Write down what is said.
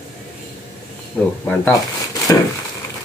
Tuh, mantap.